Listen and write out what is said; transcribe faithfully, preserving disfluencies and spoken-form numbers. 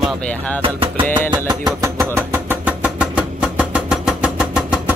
الماضية. هذا البوكلين الذي وفد ظهوره.